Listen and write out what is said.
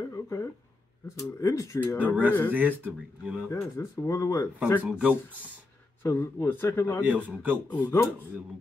Okay. This is industry. The rest is history, you know. Yes, this is one of what? From some goats. So what, second largest? Yeah, it was some goats. It was goats? Yeah, it was